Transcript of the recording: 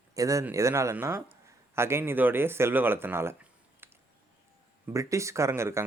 எதனாலன்னா அகைன் இதோடைய செல்வ வளத்தினால. பிரிட்டிஷ்காரங்க இருக்காங்க.